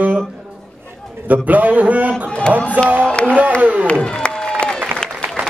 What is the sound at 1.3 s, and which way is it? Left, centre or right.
A man's voice, right.